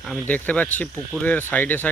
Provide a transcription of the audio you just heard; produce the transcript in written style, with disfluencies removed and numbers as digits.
আমি দেখতে পাচ্ছি পুকুরের সাইডে।